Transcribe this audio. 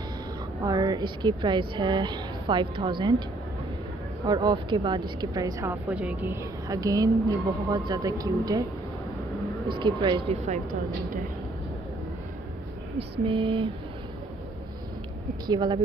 और इसकी प्राइस है 5000 और ऑफ़ के बाद इसकी प्राइस हाफ़ हो जाएगी। अगेन ये बहुत ज़्यादा क्यूट है, इसकी प्राइस भी 5000 है। इसमें एक ये वाला भी।